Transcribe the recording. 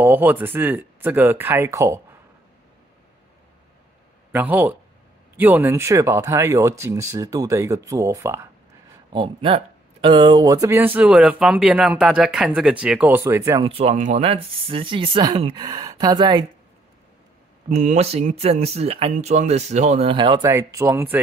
或者是这个开口，然后又能确保它有紧实度的一个做法。哦，那我这边是为了方便让大家看这个结构，所以这样装哦。那实际上它在模型正式安装的时候呢，还要再装这。